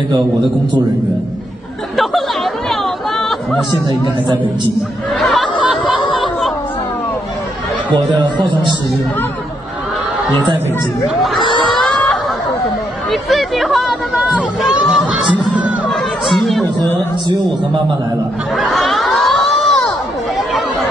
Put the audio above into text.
那个我的工作人员都来不了吗？他们现在应该还在北京。我的化妆师也在北京。你自己画的吗？只有我和妈妈来了。